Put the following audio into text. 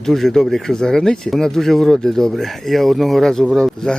Дуже добре, якщо за границі, вона дуже вродить добре. Я одного разу брав за